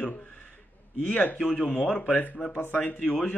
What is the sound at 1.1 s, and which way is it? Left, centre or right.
Speech, left.